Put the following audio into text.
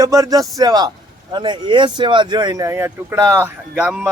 જબરજસ્ત સેવા, અને એ સેવા જોઈને અહીંયા ટુકડા ગામમાં.